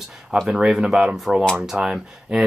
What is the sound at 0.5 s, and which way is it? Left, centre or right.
Speech, centre.